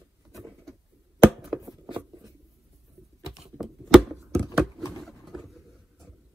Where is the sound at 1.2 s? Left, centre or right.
Centre.